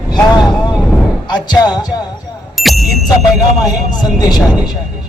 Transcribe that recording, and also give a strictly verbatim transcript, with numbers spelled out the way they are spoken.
हा आजच्या ईदचा पैगाम आहे, संदेश आहे.